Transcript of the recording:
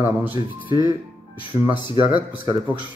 À manger vite fait. Je fume ma cigarette parce qu'à l'époque, je